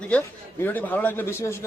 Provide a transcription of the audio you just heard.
দিকে। ভিডিওটি ভালো লাগলে বেশি বেশি।